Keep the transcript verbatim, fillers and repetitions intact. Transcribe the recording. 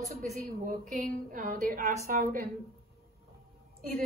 Also busy working uh, their ass out and either.